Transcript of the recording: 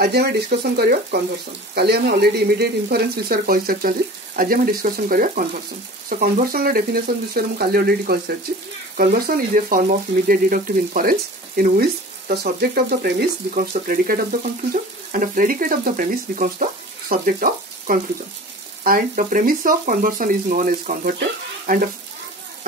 ଆଜି ଆମେ ଡିସ୍କସନ୍ କରିବା କନଭର୍ସନ୍। କାଲି ଆମେ already immediate inference ବିଷୟରେ କହିସାରିଛନ୍ତି। ଆଜି ଆମେ ଡିସ୍କସନ୍ କରିବା କନଭର୍ସନ୍। ସୋ କନଭର୍ସନର ଡେଫିନେସନ୍ ବିଷୟରେ ମୁଁ କାଲି already କହିସାରିଛି। Conversion is a form of immediate deductive inference in which the subject of the premise becomes the predicate of the conclusion and the predicate of the premise becomes the subject of conclusion. And the premise of conversion is known as converted and the